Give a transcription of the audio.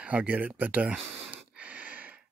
I'll get it. But